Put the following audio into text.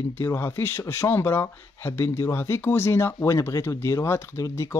ديروها في chambre، حابين ديروها في كوزينه، وين بغيتو ديروها تقدروا.